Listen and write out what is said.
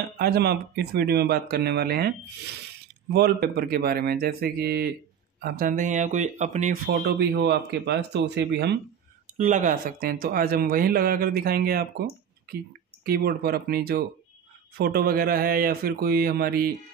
आज हम आप इस वीडियो में बात करने वाले हैं वॉलपेपर के बारे में। जैसे कि आप जानते हैं, या कोई अपनी फ़ोटो भी हो आपके पास तो उसे भी हम लगा सकते हैं। तो आज हम वही लगा कर दिखाएंगे आपको कि कीबोर्ड पर अपनी जो फ़ोटो वगैरह है या फिर कोई हमारी।